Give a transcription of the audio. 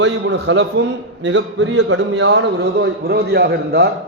உபை இப்னு ஹலஃபும் மிகப்பெரிய கடுமையான விரோதியாக இருந்தார்.